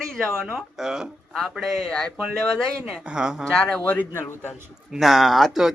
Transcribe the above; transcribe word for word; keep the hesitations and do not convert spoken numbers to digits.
નહીં જવાનો. હા. આપણે આઈફોન લેવા જઈએ ને હા હા ચારે ઓરિજિનલ ઉતારશું. ના, આ તો.